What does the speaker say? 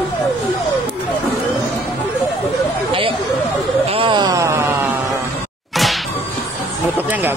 Ayo. Ah. Nutupnya nggak.